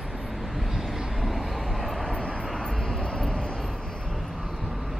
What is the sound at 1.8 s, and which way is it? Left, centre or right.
Vehicle, centre.